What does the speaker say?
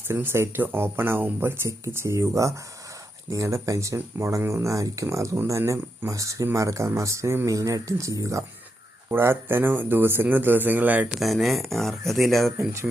Mustering site open ആകുമ്പോൾ check ചെയ്യുക. നിങ്ങളുടെ പെൻഷൻ മുടങ്ങുന്നതായിരിക്കും. അതുകൊണ്ട് തന്നെ മസ്റ്ററിങ് മറക്കാതെ മസ്റ്ററിങ് മെയിനായിട്ടും ചെയ്യുക. കൂടാതെ തന്നെ ദിവസങ്ങളായിട്ട് തന്നെ അർഹതയില്ലാതെ പെൻഷൻ.